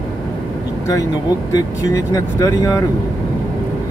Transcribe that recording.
一回登って急激な下りがある。